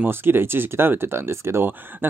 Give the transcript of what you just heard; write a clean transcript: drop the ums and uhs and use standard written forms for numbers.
も好きで一時期食べてたんですけど、な